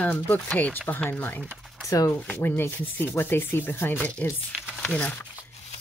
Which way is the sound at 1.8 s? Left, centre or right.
Left.